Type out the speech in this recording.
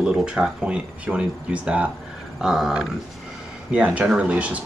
Little TrackPoint if you want to use that. Yeah, generally it's just